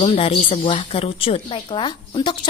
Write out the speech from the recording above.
Dari sebuah kerucut. Baiklah, untuk